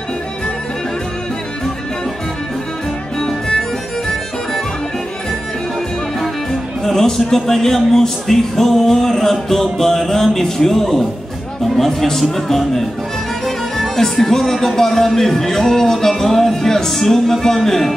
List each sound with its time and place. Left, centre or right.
3.2 s music: centre
6.1 s speech: centre